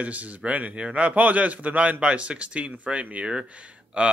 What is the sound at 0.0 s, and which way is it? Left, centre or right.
A man's voice, right.